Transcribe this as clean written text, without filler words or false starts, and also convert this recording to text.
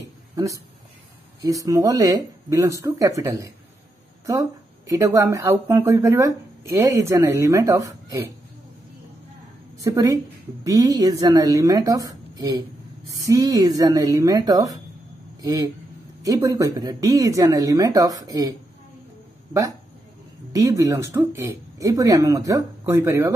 ମାନେ ଏ small a belongs to capital A। ତ ଏଇଟାକୁ ଆମେ ଆଉ କଣ କହିପାରିବା? A is an element of A। ସେପରି B is an element of A, C is an element of A, ଏହିପରି କହିପାରିବା। D is an element of A ବା D belongs to A, ଏହିପରି ଆମେ ମଧ୍ୟ କହିପାରିବା।